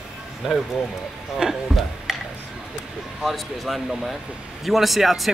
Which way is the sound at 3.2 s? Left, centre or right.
Centre.